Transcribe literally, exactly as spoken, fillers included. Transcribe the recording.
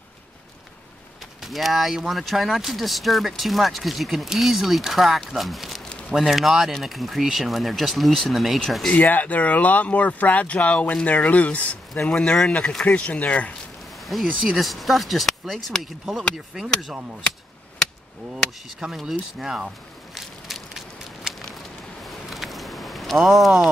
Yeah, you want to try not to disturb it too much because you can easily crack them when they're not in a concretion, when they're just loose in the matrix. Yeah, they're a lot more fragile when they're loose than when they're in the concretion there. You see, this stuff just flakes away. You can pull it with your fingers almost. Oh, she's coming loose now. Oh.